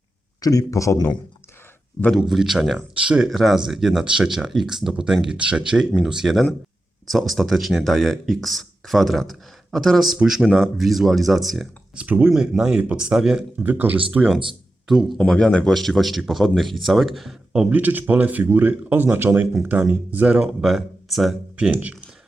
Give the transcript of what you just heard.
czyli pochodną. Według wyliczenia 3 razy 1 trzecia x do potęgi trzeciej minus 1, co ostatecznie daje x kwadrat. A teraz spójrzmy na wizualizację. Spróbujmy na jej podstawie, wykorzystując tu omawiane właściwości pochodnych i całek, obliczyć pole figury oznaczonej punktami 0, b, c, 5.